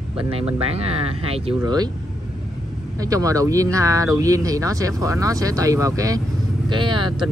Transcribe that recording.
Bình này mình bán 2,5 triệu. Nói chung là đồ zin thì nó sẽ tùy vào cái tình.